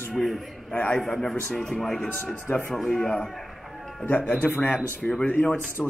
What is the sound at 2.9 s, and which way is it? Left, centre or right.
Speech, centre.